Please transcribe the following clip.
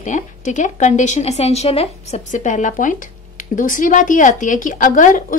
हैं, ठीक है। कंडीशन एसेंशियल है, सबसे पहला पॉइंट। दूसरी बात ये आती है कि अगर